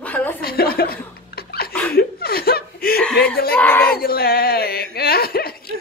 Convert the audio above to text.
Kepala semua. Gak jelek nih, gak jelek.